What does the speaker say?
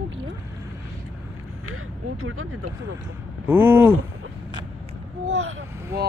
오, 돌 던진다. 없어졌어. 오. 우와. 우와.